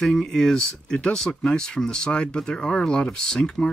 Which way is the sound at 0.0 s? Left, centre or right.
Centre.